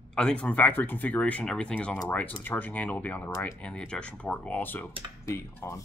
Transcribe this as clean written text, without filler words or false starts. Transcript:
I think from factory configuration, everything is on the right, so the charging handle will be on the right and the ejection port will also be on